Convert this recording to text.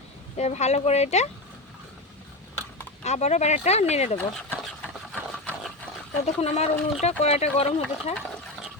এবার ভালো করে এটা আবারও ব্যাটারটা নেড়ে দেবো। ততক্ষণ আমার উনুনটা কড়াইটা গরম হতে থাক।